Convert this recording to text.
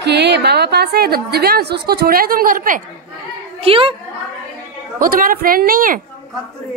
ये बाबा पास है दिव्यांश, उसको छोड़े तुम घर पे? क्यों, वो तुम्हारा फ्रेंड नहीं है?